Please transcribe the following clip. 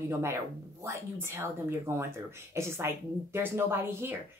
No matter what you tell them you're going through, it's just like there's nobody here.